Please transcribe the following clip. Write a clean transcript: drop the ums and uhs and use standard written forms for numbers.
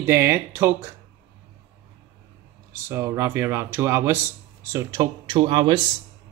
There took, so roughly around 2 hours. So took 2 hours.